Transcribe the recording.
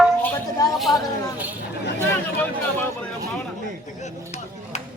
முகத்துக்காக பாக்குறேன் நான். என்ன அங்க முகத்துக்காக பார்க்க போறேன், என் மவனை?